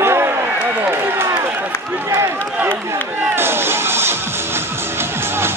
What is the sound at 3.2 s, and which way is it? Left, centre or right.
Music, right.